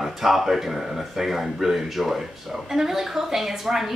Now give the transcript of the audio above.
A topic and a thing I really enjoy. So. And the really cool thing is we're on